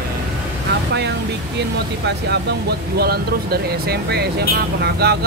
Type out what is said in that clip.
Apa yang bikin motivasi abang buat jualan terus dari SMP, SMA, pernah gagal?